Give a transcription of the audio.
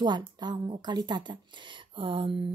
Da? O calitate.